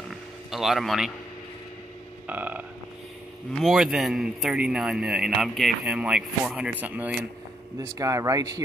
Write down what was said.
A lot of money. More than 39 million. I've gave him like 400 something million. This guy right here.